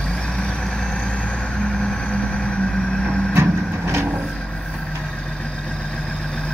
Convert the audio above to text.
(no speech)